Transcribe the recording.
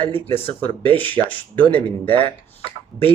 Özellikle 0-5 yaş döneminde.